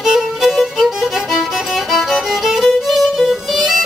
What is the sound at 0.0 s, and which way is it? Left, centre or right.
Music, centre.